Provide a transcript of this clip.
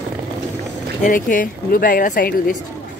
ये देखिए blue bag Sai tourist.